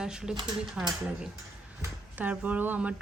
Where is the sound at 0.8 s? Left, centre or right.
Centre.